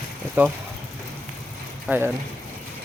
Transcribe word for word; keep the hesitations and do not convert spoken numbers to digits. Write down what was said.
Ito. Ayan.